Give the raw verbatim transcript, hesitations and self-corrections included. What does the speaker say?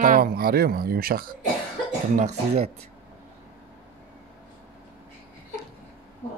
Tamam, ağrıyor mu? Yumuşak. Tırnaksız et.